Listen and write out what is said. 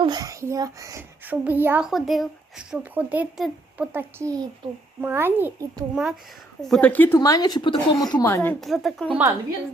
Щоб я ходив, щоб ходити по такій тумані і туман. По такій тумані чи по такому тумані? По такому Туман, він.